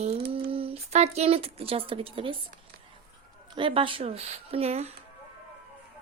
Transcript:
Start Game'e tıklayacağız tabii ki de biz. Ve başlıyoruz. Bu ne?